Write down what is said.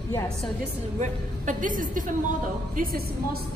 Yeah, so this is but this is different model. This is more.